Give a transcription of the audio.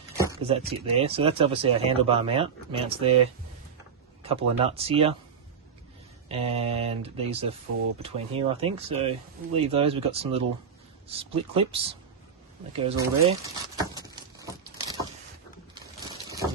Because that's it there. So that's obviously our handlebar mount. Mounts there, a couple of nuts here, and these are for between here, I think. So we'll leave those. We've got some little split clips. That goes all there.